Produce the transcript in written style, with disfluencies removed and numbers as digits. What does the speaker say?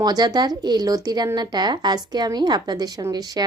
মজাদার এই লতি রান্নাটা আজকে আমি আপনাদের সঙ্গে শেয়ার।